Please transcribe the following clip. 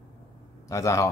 那这样哈。